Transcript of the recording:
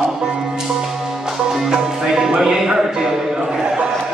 Thank you. Well, you ain't heard it yet. Okay.